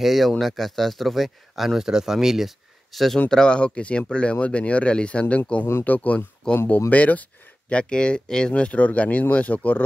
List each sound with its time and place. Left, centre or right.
0.0 s speech: centre
3.3 s speech: centre; by 6.2 s left
6.4 s speech: centre
6.9 s speech: left
7.7 s speech: centre